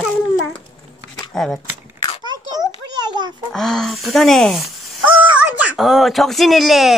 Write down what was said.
Evet. Herkes buraya gelsin. Aa, bu da ne? Oo, çok sinirli.